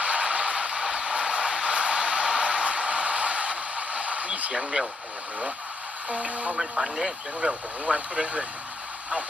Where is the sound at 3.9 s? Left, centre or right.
Right.